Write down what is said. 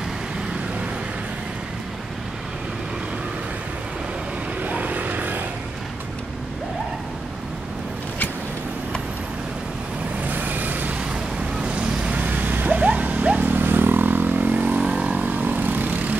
(no speech)